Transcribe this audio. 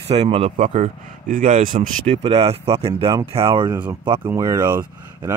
Say, motherfucker, these guys are some stupid ass fucking dumb cowards and some fucking weirdos. And I